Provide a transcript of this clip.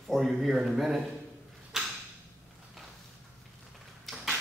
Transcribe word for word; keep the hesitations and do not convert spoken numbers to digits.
For you here in a minute.